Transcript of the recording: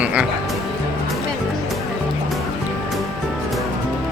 อ่ะ แบ่งครึ่ง